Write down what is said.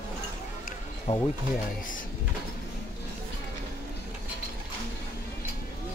A R$ 8.